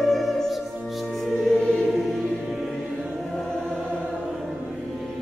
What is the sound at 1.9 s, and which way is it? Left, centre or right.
Music, centre.